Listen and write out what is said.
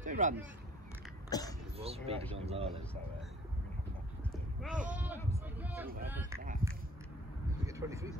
2 runs. Speedy Gonzales. We get 23.